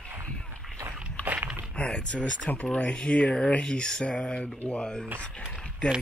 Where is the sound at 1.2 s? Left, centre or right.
Left.